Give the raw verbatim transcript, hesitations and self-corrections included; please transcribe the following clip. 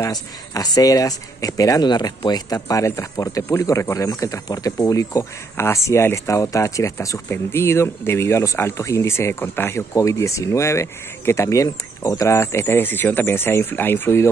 Aceras, esperando una respuesta para el transporte público. Recordemos que el transporte público hacia el estado Táchira está suspendido debido a los altos índices de contagio COVID diecinueve, que también otra, esta decisión también se ha influ-, ha influido.